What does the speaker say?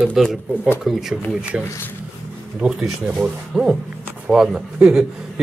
Даже покруче будет, чем 2000 год. Ну, ладно.